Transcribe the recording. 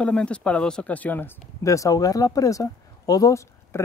Solamente es para dos ocasiones: desahogar la presa o dos,